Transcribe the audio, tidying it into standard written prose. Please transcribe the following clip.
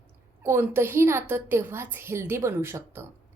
कोणतंही नातं तेव्हाच हेल्दी बनू शकतं.